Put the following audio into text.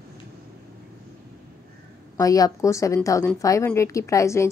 और ये आपको 7500 की प्राइस रेंज।